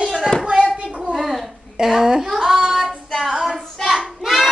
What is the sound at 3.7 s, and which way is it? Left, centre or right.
Child singing, centre.